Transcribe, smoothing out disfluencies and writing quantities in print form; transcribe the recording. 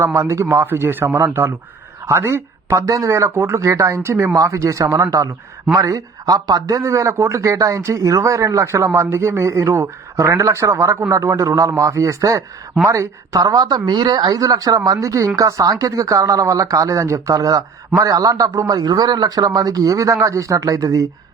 మందికి మాఫీ చేశామని అంటారు. అది 18,000 కోట్లు కేటాయించి మేము మాఫీ చేశామని అంటారు. మరి ఆ 18,000 కోట్లు కేటాయించి 22 లక్షల మందికి మీరు 2 లక్షల వరకు ఉన్నటువంటి రుణాలు మాఫీ చేస్తే, మరి తర్వాత మీరే 5 లక్షల మందికి ఇంకా సాంకేతిక కారణాల వల్ల కాలేదని చెప్తారు కదా. మరి అలాంటప్పుడు మరి 22 లక్షల మందికి ఏ విధంగా చేసినట్లయితుంది?